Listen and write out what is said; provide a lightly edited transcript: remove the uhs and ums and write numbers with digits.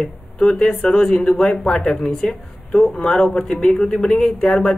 તો તે સરોજ ઇન્દુભાઈ પાઠકની છે. તો મારા ઉપરથી બે કૃતિ બની ગઈ. ત્યારબાદ.